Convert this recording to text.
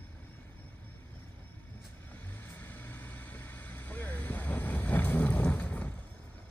Clear.